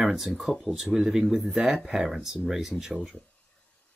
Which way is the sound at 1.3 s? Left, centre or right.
Right.